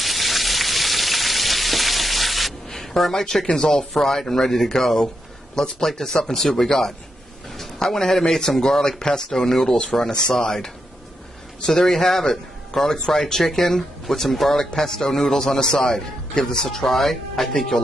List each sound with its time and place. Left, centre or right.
0.0 s frying: centre
2.7 s speech: centre
3.9 s a man's voice: centre; by 9.3 s left
9.3 s a man's voice: centre